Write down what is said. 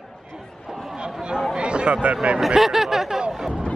I thought that maybe make her laugh.